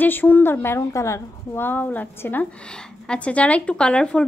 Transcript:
যে সুন্দর maroon colour, wow লাগছে না? আচ্ছা, যারা একটু কালারফুল।